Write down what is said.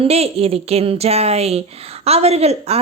இருக்கின்றாய். அவர்கள்.